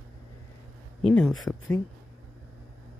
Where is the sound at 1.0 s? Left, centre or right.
Centre.